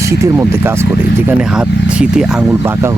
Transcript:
শীতের মধ্যে কাজ করে, যেখানে হাত শীতে আঙুল বাঁকা।